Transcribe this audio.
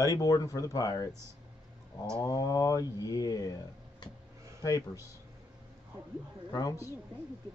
Buddy Borden for the Pirates. Oh, yeah. Papers. Chromes.